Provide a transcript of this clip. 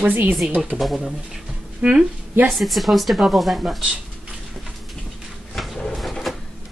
Was easy. Supposed to bubble that much? Hmm? Yes, it's supposed to bubble that much.